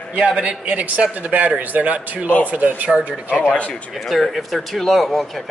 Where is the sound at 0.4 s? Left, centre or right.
Right.